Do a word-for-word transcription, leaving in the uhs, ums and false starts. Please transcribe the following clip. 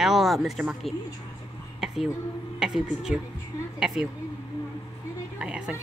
Hell up, Mister Monkey. F you. F you, Pikachu. F you. I effing.